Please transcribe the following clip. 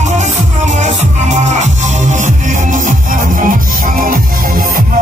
Sorama, sorama.